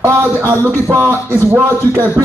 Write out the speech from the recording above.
All they are looking for is what you can bring.